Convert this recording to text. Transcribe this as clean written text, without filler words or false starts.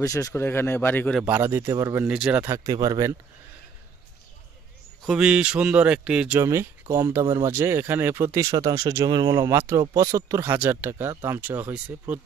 বিশেষ করে এখানে বাড়ি করে ভাড়া দিতে পারবেন, নিজেরা থাকতে পারবেন। খুবই সুন্দর একটি জমি কম দামের মাঝে। এখানে প্রতি শতাংশ জমির মূল্য মাত্র ৭৫,০০০ টাকা দাম চাওয়া হয়েছে।